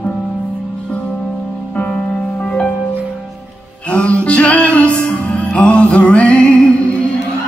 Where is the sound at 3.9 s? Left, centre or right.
Left.